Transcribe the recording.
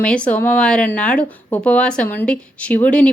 సోమవారం నాడు ఉపవాసముండి శివుడిని.